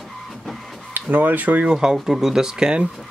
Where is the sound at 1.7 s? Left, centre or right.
Centre.